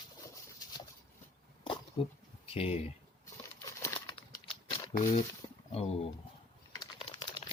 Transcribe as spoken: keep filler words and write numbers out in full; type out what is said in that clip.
ปึ๊บโอเค ปึ๊บโอ้